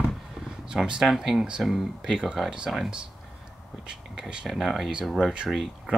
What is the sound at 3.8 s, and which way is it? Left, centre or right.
Speech, centre.